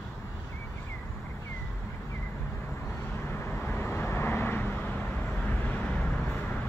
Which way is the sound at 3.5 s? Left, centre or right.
Left.